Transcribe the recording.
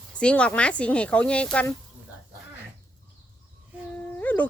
สิงออกมา สิงให้เขาใหญ่ก่อน ลูก